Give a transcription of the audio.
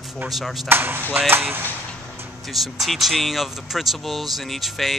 Force our style of play, do some teaching of the principles in each phase.